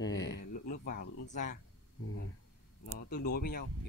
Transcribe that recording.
Lượng nước vào, lượng nước ra nó tương đối với nhau.